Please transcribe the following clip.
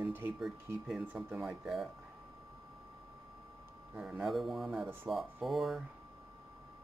Tapered key pin, something like that. Got another one at a slot 4.